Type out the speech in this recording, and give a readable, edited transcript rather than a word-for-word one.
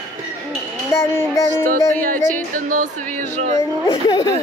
Что-то я чей-то нос вижу.